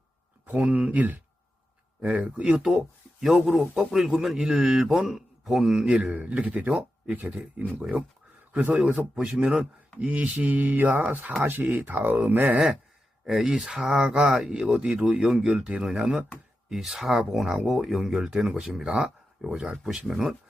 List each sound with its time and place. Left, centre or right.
0.5 s mantra: right
2.0 s a man's voice: right
6.4 s mantra: right
7.8 s a man's voice: centre
8.5 s mantra: right
11.4 s speech: right
13.2 s a man's voice: centre